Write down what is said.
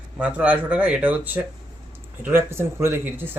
মাত্র 250 টাকা। এটা হচ্ছে, এটারও এক পিস আমি খুলে দেখিয়ে দিচ্ছি।